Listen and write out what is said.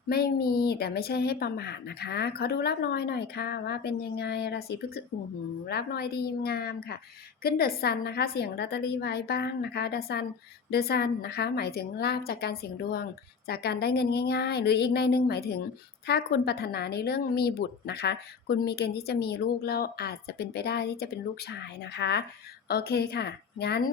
ไม่มีแต่ไม่ใช่ให้ประมาทนะคะ ขอดูลาภลอยหน่อยค่ะว่าเป็นยังไงราศีพฤษภโอ้โหลาภลอยดีงามค่ะ ขึ้น The Sun นะคะ เสี่ยงลอตเตอรี่ไว้บ้างนะคะ The Sun The Sun นะคะ หมายถึงลาภจากการเสี่ยงดวง จากการได้เงินง่าย ๆ หรืออีกในหนึ่งหมายถึง ถ้าคุณปรารถนาในเรื่องมีบุตรนะคะ คุณมีเกณฑ์ที่จะมีลูกแล้วอาจจะเป็นไปได้ที่จะเป็นลูกชายนะคะ โอเคค่ะ งั้น